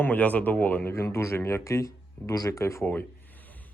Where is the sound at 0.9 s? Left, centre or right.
Left.